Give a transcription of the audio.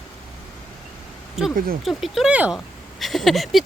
예쁘죠? 좀 삐뚤해요.